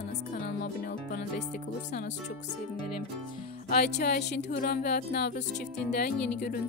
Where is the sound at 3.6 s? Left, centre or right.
Left.